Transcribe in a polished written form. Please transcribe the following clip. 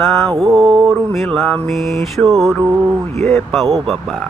Orumilá mi choro, yepa ô babá.